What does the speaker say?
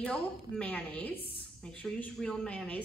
Real mayonnaise. Make sure you use real mayonnaise.